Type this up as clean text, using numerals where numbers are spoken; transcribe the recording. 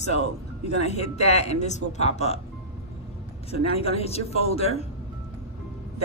So you're gonna hit that and this will pop up. So now you're gonna hit your folder.